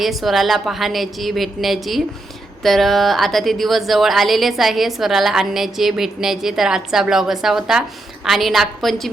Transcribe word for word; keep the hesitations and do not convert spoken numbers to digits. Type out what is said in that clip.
स्वराला पाहण्याची, भेटण्याची. तर अ, आता ते दिवस जवळ आलेलेच आहे स्वराला आणण्याचे, भेटण्याचे. तर आजचा ब्लॉग असा होता आणि नागपंचमी.